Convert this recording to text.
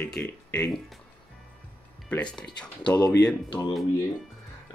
Que en PlayStation. Todo bien, todo bien.